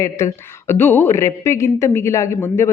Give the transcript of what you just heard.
ಅದು ರೆಪ್ಪೆಗಿಂತ ಮಿಗಿಲಾಗಿ ಮುಂದೆ.